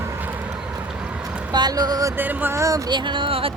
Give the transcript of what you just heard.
પાલોદરમાં બેહણો.